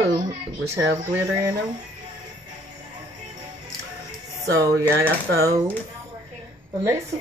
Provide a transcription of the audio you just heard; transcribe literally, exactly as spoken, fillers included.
Which have glitter in them. So yeah, I got those. The next two